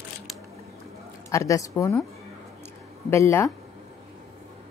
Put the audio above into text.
ಅರ್ಧ ಸ್ಪೂನು ಬೆಲ್ಲ.